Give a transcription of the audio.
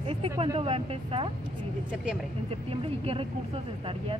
¿Este cuándo va a empezar? En septiembre. En septiembre, ¿y qué recursos estaría?